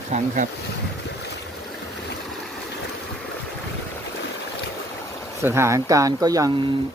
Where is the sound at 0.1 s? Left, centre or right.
Right.